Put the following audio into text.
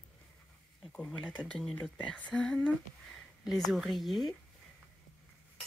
Donc on voit la table de nuit de l'autre personne, les oreillers.